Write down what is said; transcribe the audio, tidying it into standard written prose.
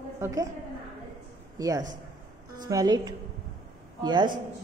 Okay, yes, smell it. Yes.